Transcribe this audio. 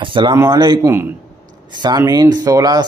अस्सलामुअलैकुम सामीन, 16।